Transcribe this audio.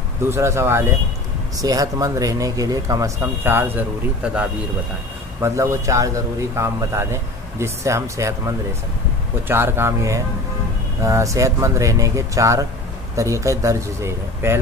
दूसरा सवाल है, सेहतमंद रहने के लिए कम अज़ कम 4 ज़रूरी तदाबीर बताएं। मतलब वो 4 ज़रूरी काम बता दें जिससे हम सेहतमंद रह सकते हैं। वो 4 काम ये हैं, सेहतमंद रहने के 4 तरीक़े दर्ज ज़ैल हैं। पहला।